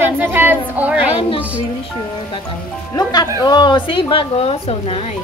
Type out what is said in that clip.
Since it has orange. I'm not really sure, but I look at, oh, see bag, oh, so nice.